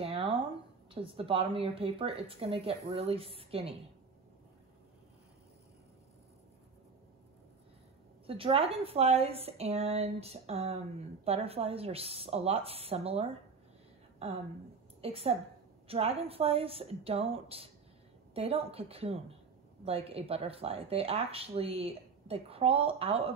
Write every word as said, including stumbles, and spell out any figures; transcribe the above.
Down towards the bottom of your paper, it's gonna get really skinny. The dragonflies and um, butterflies are a lot similar, um, except dragonflies don't, they don't cocoon like a butterfly. They actually, they crawl out of